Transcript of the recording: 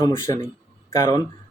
সমস্যা নেই, কারণ